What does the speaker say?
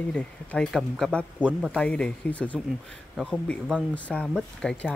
Để tay cầm các bác cuốn vào tay để khi sử dụng nó không bị văng xa mất cái chai.